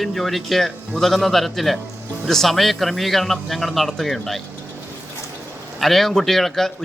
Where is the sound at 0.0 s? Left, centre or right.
Centre.